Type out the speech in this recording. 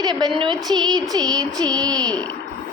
রে বন্নু, ছি ছি ছি।